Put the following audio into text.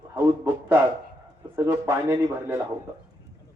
हौद बघतात तर सगळं पाण्याने भरलेला हौद.